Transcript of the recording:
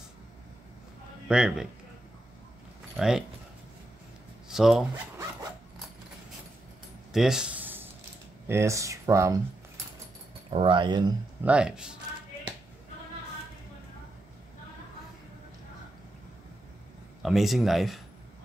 Very big, right? So this is from Orion Knives. Amazing knife.